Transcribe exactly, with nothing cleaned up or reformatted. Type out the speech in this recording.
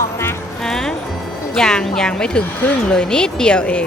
ฮะยังยังไม่ถึงครึ่งเลยนิดเดียวเอง